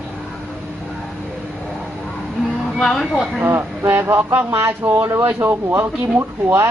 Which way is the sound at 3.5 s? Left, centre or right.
Right.